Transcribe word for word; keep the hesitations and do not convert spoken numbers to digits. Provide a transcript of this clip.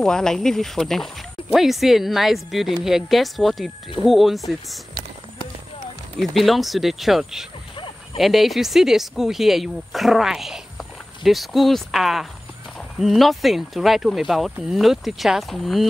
Well, I leave it for them. When you see a nice building here, guess what? It who owns it? It belongs to the church. And if you see the school here, you will cry. The schools are nothing to write home about. No teachers, no.